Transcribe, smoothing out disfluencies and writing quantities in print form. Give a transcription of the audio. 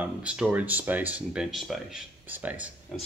storage space and bench space. And